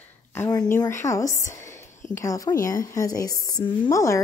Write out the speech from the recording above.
Our newer house in California has a smaller